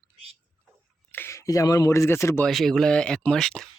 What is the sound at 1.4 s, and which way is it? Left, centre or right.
Speech, left.